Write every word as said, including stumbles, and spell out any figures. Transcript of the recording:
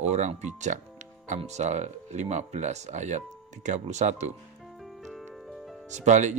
orang bijak. Amsal lima belas ayat tiga puluh satu. Sebaliknya,